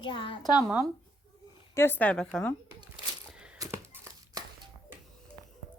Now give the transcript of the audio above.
Tamam. Göster bakalım.